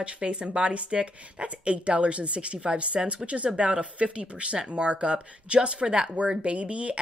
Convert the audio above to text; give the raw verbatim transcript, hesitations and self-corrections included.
Face and Body Stick. That's eight dollars and sixty-five cents, which is about a fifty percent markup just for that word baby.